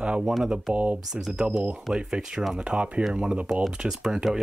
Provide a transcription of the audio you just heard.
One of the bulbs, there's a double light fixture on the top here, and one of the bulbs just burnt out.